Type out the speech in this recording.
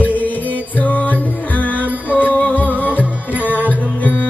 ศรรามขอกราบงา